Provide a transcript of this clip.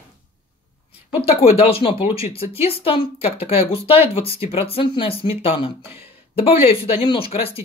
Вот такое должно получиться тесто, как такая густая 20% сметана. Добавляю сюда немножко растительного.